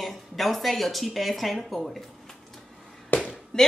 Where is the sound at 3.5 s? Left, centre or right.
Centre.